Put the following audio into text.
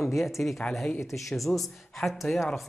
بيأتي لك على هيئة الشذوذ حتى يعرف.